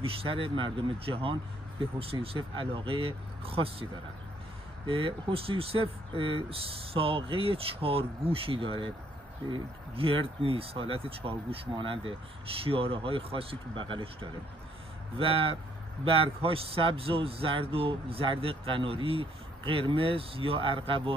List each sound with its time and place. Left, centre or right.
0.0 s speech: right
4.8 s speech: right
15.1 s speech: right